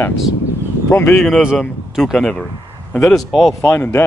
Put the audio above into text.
From veganism to carnivory. And that is all fine and dandy.